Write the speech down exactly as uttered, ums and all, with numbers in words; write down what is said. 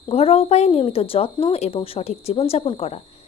ঘরোয়া উপায়ে নিয়মিত যত্ন এবং সঠিক জীবনযাপন করা।